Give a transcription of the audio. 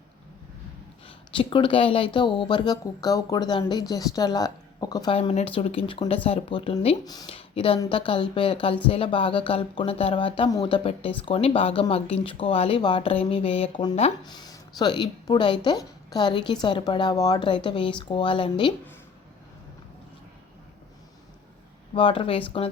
చిక్కుడుకాయలు అయితే ఓవర్గా కుక్ అవ్వకూడదండి, జస్ట్ అలా ఒక 5 మినిట్స్ ఉడికించుకుంటే సరిపోతుంది. ఇదంతా కలిసేలా బాగా కలుపుకున్న తర్వాత మూత పెట్టేసుకొని బాగా మగ్గించుకోవాలి, వాటర్ ఏమీ వేయకుండా. సో ఇప్పుడైతే కర్రీకి సరిపడా వాటర్ అయితే వేసుకోవాలండి. వాటర్ వేసుకున్న